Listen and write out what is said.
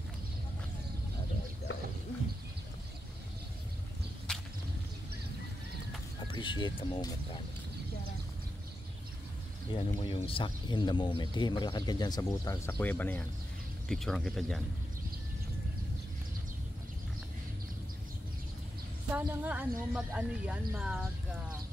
Appreciate the moment, pare. I-ano mo yung suck in the moment. Sige, maglakad ka dyan sa butas, sa kuweba na yan. Picturean kita dyan. Sana nga ano, mag-ano yan, mag...